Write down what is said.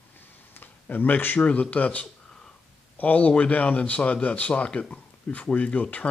And make sure that that's all the way down inside that socket before you go turn.